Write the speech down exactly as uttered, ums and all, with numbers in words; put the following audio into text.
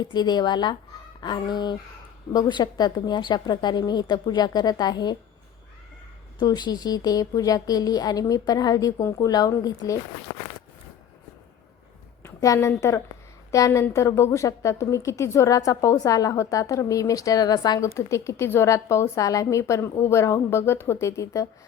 घेतली देवाला. आणि बघू शकता तुम्ही, अशा प्रकारे मी इथं पूजा करत आहे. तुळशीची ते पूजा केली आणि मी पण हळदी कुंकू लावून घेतले. त्यानंतर त्यानंतर बघू शकता तुम्ही, किती जोराचा पाऊस आला होता. तर मी मिस्टरांना सांगत होते, किती जोरात पाऊस आला. मी पण उभं राहून बघत होते तिथं.